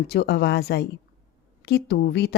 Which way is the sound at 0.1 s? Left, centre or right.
Left.